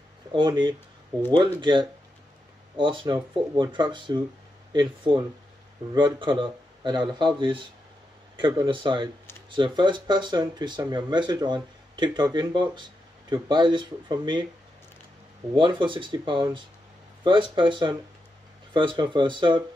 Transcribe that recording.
Only will get Arsenal football tracksuit in full red color, and I'll have this kept on the side. So the first person to send me a message on TikTok inbox to buy this from me, one for £60. First person, first come first serve.